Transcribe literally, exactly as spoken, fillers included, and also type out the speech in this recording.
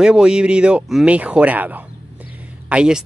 Nuevo híbrido mejorado. Ahí está.